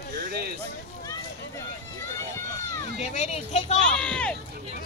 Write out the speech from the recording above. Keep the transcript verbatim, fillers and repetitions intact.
Here it is. And get ready to take off.